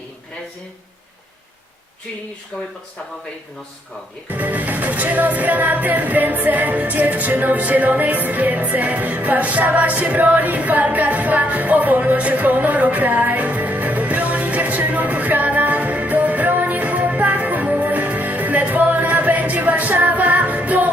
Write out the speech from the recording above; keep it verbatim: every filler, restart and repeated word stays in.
Imprezy, czyli Szkoły Podstawowej w Noskowie. Dziewczyno z granatem w ręce, dziewczyno w zielonej sukience. Warszawa się broni, walka trwa o wolność, o honor, o kraj. Do broni, dziewczyno kochana, do broni, chłopaku mój. Wnet wolna będzie Warszawa, do